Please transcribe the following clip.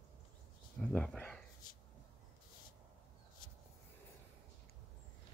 No dobra.